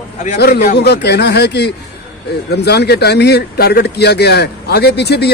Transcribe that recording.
Sir, लोगों का कहना है कि रमजान के टाइम ही टारगेट किया गया है, आगे पीछे भी।